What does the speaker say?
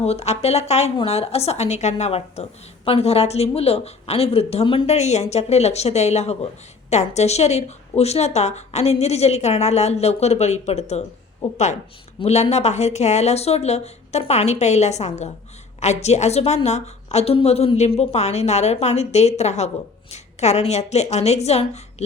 आहोत, आपल्याला काय होणार असं अनेकांना वाटतं. पण घरातली मुलं आणि वृद्ध मंडळी यांच्याकडे लक्ष द्यायला हवं. त्यांचं शरीर उष्णता आणि निर्जलीकरणाला लवकर बळी पडतं. उपाय: मुलांना बाहेर खेळायला सोडलं तर पाणी प्यायला सांगा. आजी आजोबांना अधूनमधून लिंबू पाणी, नारळ पाणी देत राहावं, कारण यातले अनेक जण.